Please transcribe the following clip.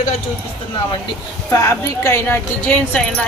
చూపిస్తున్నామండి. Fabric అయినా, designs అయినా.